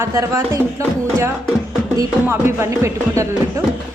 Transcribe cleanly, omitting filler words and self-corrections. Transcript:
ఆ తర్వాత ఇంట్లో పూజ, దీపం అవి ఇవన్నీ పెట్టుకుంటారు అన్నట్టు.